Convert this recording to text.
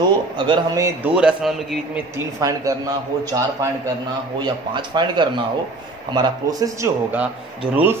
तो अगर हमें दो रैशनल नंबर के बीच में 3 फाइंड करना हो, 4 फाइंड करना हो या 5 फाइंड करना हो, हमारा प्रोसेस जो होगा, जो रूल्स।